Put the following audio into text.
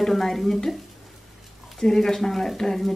ഒന്ന് അരിഞ്ഞിട്ട് ചെറിയ കഷ്ണങ്ങളായിട്ട് അരിഞ്ഞിട്ട്.